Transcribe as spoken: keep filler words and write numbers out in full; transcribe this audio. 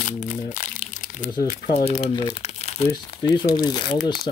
No, this is probably one of the, these, these will be the oldest.